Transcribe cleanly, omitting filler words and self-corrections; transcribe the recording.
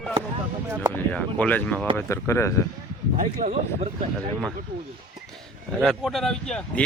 જોઈ લ્યો, આ કોલેજમાં વાવેતર કરે છે. અરે એમાં અરે. ઓર્ડર આવી ગયા.